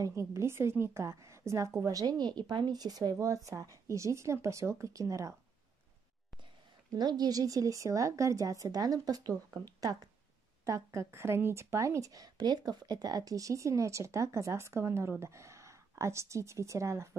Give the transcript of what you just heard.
Памятник близ родника в знак уважения и памяти своего отца и жителям поселка Кенарал. Многие жители села гордятся данным поступком, так как хранить память предков – это отличительная черта казахского народа, а чтить ветеранов.